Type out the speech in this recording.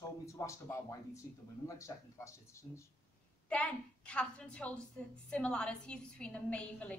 Told me to ask about why they treat the women like second-class citizens. Then Catherine told us the similarities between the main religions.